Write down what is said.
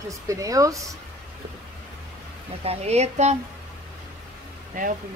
Os pneus da carreta, né? O